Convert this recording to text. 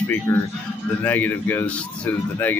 Speaker, the negative goes to the negative.